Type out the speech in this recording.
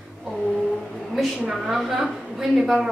ومشي معاها وهن برا.